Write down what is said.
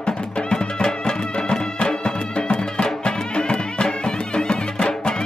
(no speech)